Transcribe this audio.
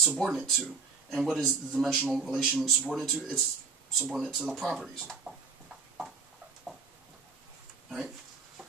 Subordinate to. And what is the dimensional relation subordinate to? It's subordinate to the properties. Right?